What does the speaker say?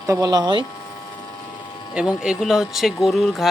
বলা হয়। এবং এগুলো হচ্ছে গরুর ঘাস।